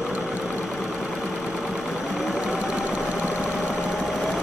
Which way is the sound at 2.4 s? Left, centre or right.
Centre.